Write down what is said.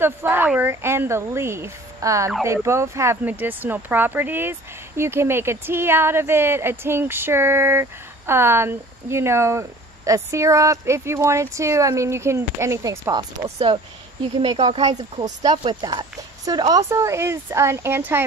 The flower and the leaf, they both have medicinal properties. You can make a tea out of it, a tincture, you know, a syrup if you wanted to. I mean, you can, anything's possible. So you can make all kinds of cool stuff with that. So it also is an anti